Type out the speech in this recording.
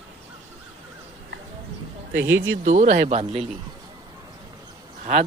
तर ही जी दोर आहे बांधलेली, हा.